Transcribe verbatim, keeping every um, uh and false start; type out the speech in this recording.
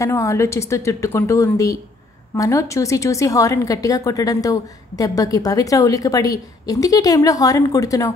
తను ఆలోచిస్తూ తిట్టుకుంటూ ఉంది. మనోజ్ చూసి చూసి హారన్ గట్టిగా కొట్టడంతో దెబ్బకి పవిత్ర ఉలిక్కిపడి, ఎందుకు ఈ టైంలో హారన్ కొడుతున్నావు?